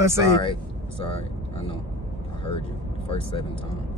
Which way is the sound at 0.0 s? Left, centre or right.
Centre.